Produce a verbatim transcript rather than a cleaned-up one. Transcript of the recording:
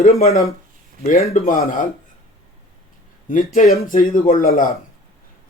திருமணம் வேண்டுமானால் நிச்சயம் செய்து கொள்ளலாம்.